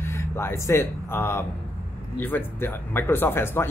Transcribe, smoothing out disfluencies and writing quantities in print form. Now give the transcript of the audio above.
Like I said, even Microsoft has not